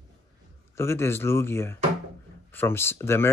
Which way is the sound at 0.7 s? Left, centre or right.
Centre.